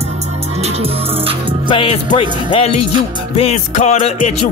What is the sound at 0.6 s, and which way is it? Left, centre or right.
Music, right.